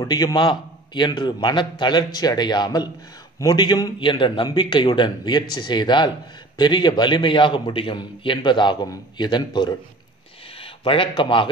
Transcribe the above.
முடியுமா என்று மனத்தளர்ச்சி அடையாமல் முடியும் என்ற நம்பிக்கையுடன் முயற்சி செய்தால் பெரிய வலிமையாக முடியும் என்பதாகும் இதன் பொருள். வழக்கமாக.